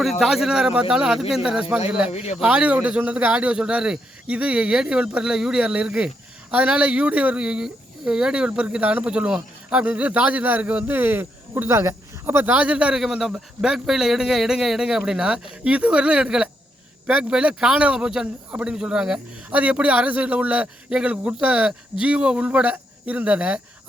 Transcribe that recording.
தாசில்தாரை பார்த்தாலும் அதுக்கும் இந்த ரெஸ்பான்ஸ் இல்லை. ஆடியோ கிட்ட சொன்னதுக்கு ஆடியோ சொல்கிறாரு, இது ஏடி வெல்பரில் யூடிஆரில் இருக்குது, அதனால் ஏடி வெல்பருக்கு இதை அனுப்ப சொல்லுவோம் அப்படின்னு சொல்லி தாசில்தாருக்கு வந்து கொடுத்தாங்க. அப்போ தாசில்தாருக்கு அந்த பேக் பையில் எடுங்க எடுங்க எடுங்க அப்படின்னா இதுவரையிலும் எடுக்கலை. பேக் பையில் காணாமல் போச்சு அப்படின்னு சொல்கிறாங்க. அது எப்படி அரசுல உள்ள எங்களுக்கு கொடுத்த ஜீவோ உள்பட இருந்ததை.